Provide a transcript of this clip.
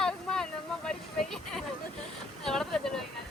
இருக்குமா? இந்த அம்மா படிக்க போய் அந்த படத்துல சொல்லுவாங்க.